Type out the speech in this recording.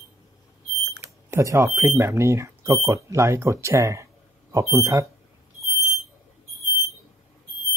ถ้าชอบคลิปแบบนี้ก็กดไลค์กดแชร์ขอบคุณครับ